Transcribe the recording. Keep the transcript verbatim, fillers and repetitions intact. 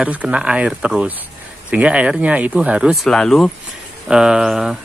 Harus kena air terus, sehingga airnya itu harus selalu eh,